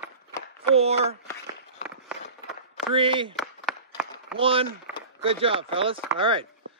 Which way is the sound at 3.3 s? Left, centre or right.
Centre.